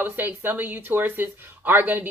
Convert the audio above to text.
Was saying, some of you Tauruses are going to be